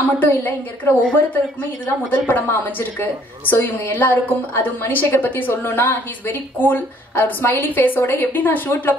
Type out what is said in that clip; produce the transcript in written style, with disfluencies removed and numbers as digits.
மட்டும் இல்லை, இங்க இருக்கிற ஒவ்வொருத்தருக்குமே இதுதான் முதல் படமா அமைஞ்சிருக்கு. ஸோ இவங்க எல்லாருக்கும், அது மணிசேகர் பத்தி சொல்லணும்னா he's very cool. அவர் ஸ்மைலி ஃபேஸோட எப்படி நான் ஷூட்ல